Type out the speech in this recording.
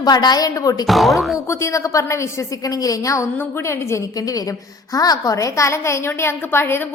ബടായി ഉണ്ട് പൊട്ടി. കോള് മൂക്കുത്തി എന്നൊക്കെ പറഞ്ഞാൽ വിശ്വസിക്കണമെങ്കിലേ ഞാൻ ഒന്നും കൂടി ഉണ്ട് ജനിക്കേണ്ടി വരും. ആ കുറെ കാലം കഴിഞ്ഞോണ്ട് ഞങ്ങൾക്ക് പഴയതും.